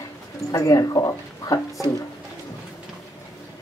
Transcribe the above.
Agelkhoh khat chu.